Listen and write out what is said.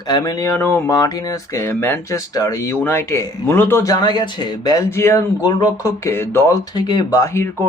Emiliano মার্টিনেজকে Manchester United. মূলত জানা গেছে, বেলজিয়ান গোলরক্ষককে দল থেকে বাহির।